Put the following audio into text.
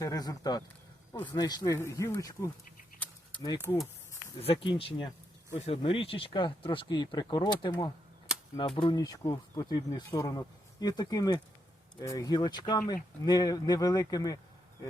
Результат. Ось знайшли гілочку, на яку закінчення. Ось однорічечка, трошки її прикоротимо на брунічку в потрібну сторону. І такими гілочками невеликими.